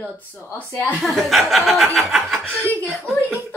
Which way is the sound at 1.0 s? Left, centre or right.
Centre.